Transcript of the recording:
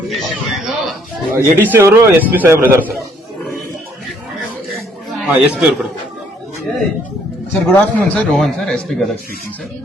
ADC ಅವರು, SP ಸಾಹೇಬ್ರು ಇದಾರೆ ಸರ್. ಹಾ, SP ಅವರು ಕೊಡಿ. Sir, good afternoon, sir. Rohan sir, SP Gadag speaking, sir.